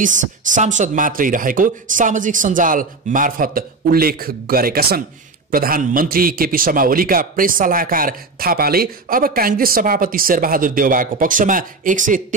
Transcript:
सांसद मात्रै रहेको सामाजिक सञ्जाल मार्फत उल्लेख गरेका छन्। प्रधानमन्त्री केपी शर्मा ओलीका प्रेस सल्लाहकार थापाले अब कांग्रेस सभापति शेरबहादुर देउवाको पक्षमा 123।